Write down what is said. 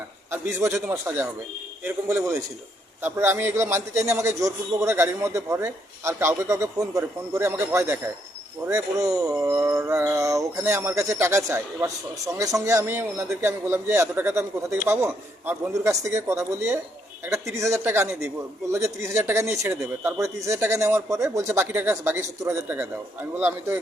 আর 20 বছর তোমার সাজা হবে, এরকম বলে বলেছিল। তারপরে আমি এগুলো মানতে চাইনি, আমাকে জোরপূর্বক ওরা গাড়ির মধ্যে ভরে আর কাউকে কাউকে ফোন করে আমাকে ভয় দেখায়, করে পুরো ওখানে আমার কাছে টাকা চায়। এবার সঙ্গে সঙ্গে আমি ওনাদেরকে আমি বললাম যে এত টাকা তো আমি কোথা থেকে পাবো? আমার বন্ধুর কাছ থেকে কথা বলিয়ে একটা 30,000 টাকা আনিয়ে দিব। বললো যে 30,000 টাকা নিয়ে ছেড়ে দেবে। তারপরে 30,000 টাকা নেওয়ার পরে বলছে বাকি টাকা, বাকি 70,000 টাকা দাও। আমি বললাম আমি তো।